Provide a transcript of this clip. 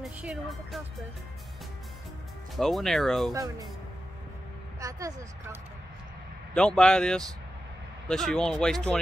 Shoot him with a crossbow. Bow and arrow. Bow and arrow. This is crossbow. Don't buy this unless you want to waste 20.